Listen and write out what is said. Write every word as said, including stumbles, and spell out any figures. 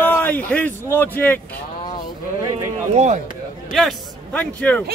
By his logic. Why? Yes, thank you.